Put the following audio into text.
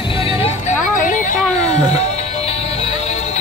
Oh, Ethan.